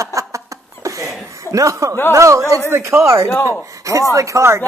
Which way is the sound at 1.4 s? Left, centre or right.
Right.